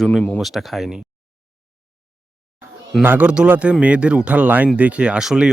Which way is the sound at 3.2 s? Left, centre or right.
Centre.